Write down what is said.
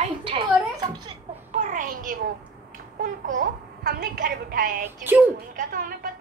है, सबसे ऊपर रहेंगे वो। उनको हमने घर बिठाया है। क्यों? उनका तो हमें पता।